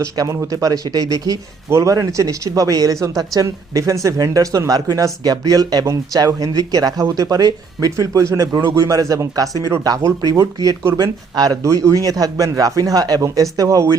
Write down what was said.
কেমন হতে পারে সেটাই দেখি। গোলবারের নিচে নিশ্চিতভাবে এলিসন থাকছেন। ডিফেন্সিভ হেন্ডারসন, মার্কুইনাস, গ্যাব্রিয়েল এবং চায়ো হেনরিককে রাখা হতে পারে। মিডফিল্ড পজিশনে ব্রুনো গুইমারেজ এবং Casemiro double pivot create করবেন। আর দুই উইংয়ে থাকবেন রাফিনহা এবং এস্তেভা।